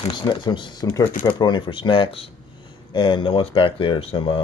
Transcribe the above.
Some turkey pepperoni for snacks, and what's back there? Some